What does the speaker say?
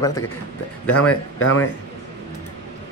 Espérate, que déjame.